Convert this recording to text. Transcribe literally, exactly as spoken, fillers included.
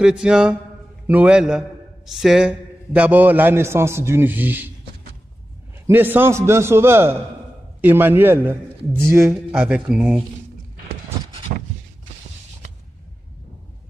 Chrétien, Noël, c'est d'abord la naissance d'une vie. Naissance d'un sauveur, Emmanuel, Dieu avec nous.